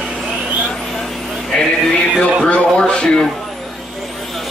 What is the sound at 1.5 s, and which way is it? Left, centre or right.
Speech, centre.